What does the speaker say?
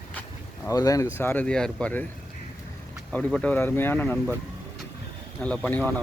அவர் தான் எனக்கு சாரதியாக இருப்பார். அப்படிப்பட்ட ஒரு அருமையான நண்பர், நல்ல பணிவான.